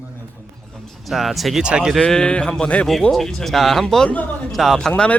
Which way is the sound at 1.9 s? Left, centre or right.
Centre.